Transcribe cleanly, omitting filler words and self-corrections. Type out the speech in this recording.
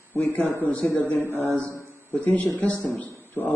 We can consider them as potential customers to our.